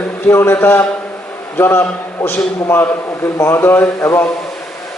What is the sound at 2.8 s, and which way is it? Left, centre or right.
A man's voice, left.